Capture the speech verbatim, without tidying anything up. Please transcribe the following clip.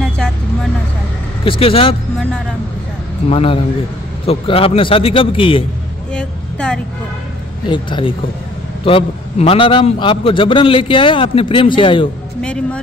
चाहती मना साथ। किसके साथ? मनाराम के साथ। मानाराम के। तो आपने शादी कब की है? एक तारीख को। एक तारीख को। तो अब मानाराम आपको जबरन लेके आया, आपने प्रेम से आए हो? मेरी।